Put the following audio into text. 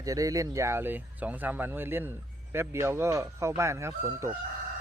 จะได้เล่นยาวเลย2-3 วันไม่เล่นแป๊บเดียวก็เข้าบ้านครับฝนตก